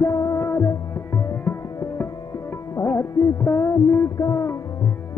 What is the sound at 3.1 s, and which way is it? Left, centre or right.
Music, left.